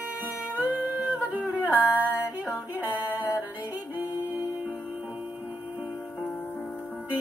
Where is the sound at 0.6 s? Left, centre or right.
Right.